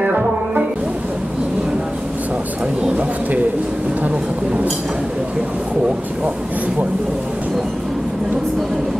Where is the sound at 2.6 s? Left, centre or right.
Centre.